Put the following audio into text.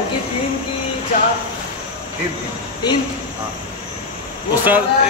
की 3 की 4 3 3। हाँ। उस्ताद।